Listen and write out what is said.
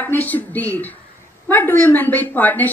Partnership deed. What do you mean by partnership?